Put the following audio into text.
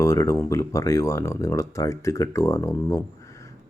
മുമ്പിൽ പറയുവാനോ നിങ്ങളെ താഴ്ത്തിക്കെട്ടുവാനോ ഒന്നും.